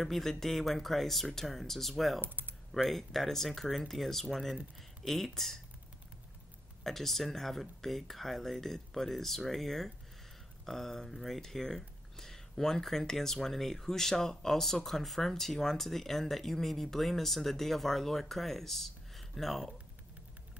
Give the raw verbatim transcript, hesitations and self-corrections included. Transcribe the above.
Be the day when Christ returns as well, right? That is in Corinthians one and eight. I just didn't have it big highlighted, but it's right here. Um, right here. First Corinthians one and eight. Who shall also confirm to you unto the end that you may be blameless in the day of our Lord Christ. Now,